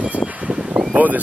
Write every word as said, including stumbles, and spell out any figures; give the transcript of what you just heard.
Ovde.